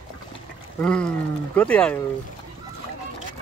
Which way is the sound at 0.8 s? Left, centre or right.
Centre.